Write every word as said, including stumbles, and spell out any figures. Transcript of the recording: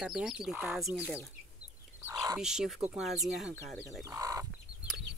Tá bem aqui dentro da asinha dela. O bichinho ficou com a asinha arrancada, galerinha.